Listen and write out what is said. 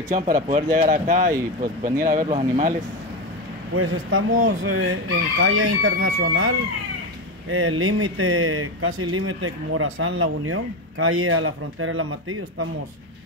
Para poder llegar acá y pues venir a ver los animales. Pues estamos en calle Internacional, límite, casi límite Morazán La Unión, calle a la frontera de La Matillo. Estamos